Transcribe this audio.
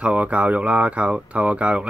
透過教育啦，透過教育。